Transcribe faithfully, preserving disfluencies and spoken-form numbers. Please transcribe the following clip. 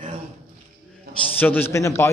So there's been a